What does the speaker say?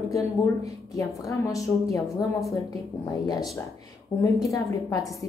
Grenn boul ki ap vrèman cho, ki ap vrèman frèlte pou maryaj la. Ou menm ki ta vle patisipe.